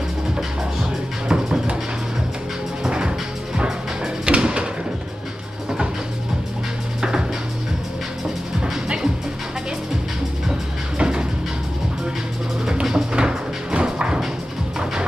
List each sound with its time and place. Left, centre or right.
1.3 s music: centre
2.9 s music: right
4.3 s a sound: right
7.0 s music: centre
8.8 s music: right
11.0 s music: right
12.8 s music: centre